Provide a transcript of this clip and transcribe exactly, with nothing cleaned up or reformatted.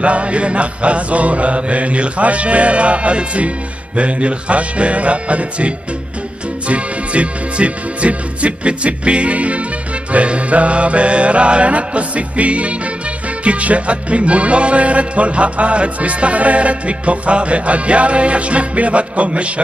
ליל נחזורה ונלחש ברעד ציפ, ונלחש ברעד ציפ. ציפ, ציפ, ציפ, ציפ, ציפי, ציפי, לדבר אל נא תוסיפי, כי כשאת ממול עוברת כל הארץ מסתחררת, מכוכב ועד ירח שמך בלבד כה.